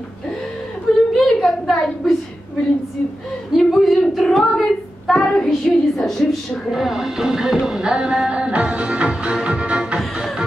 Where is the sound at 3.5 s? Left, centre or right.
Centre.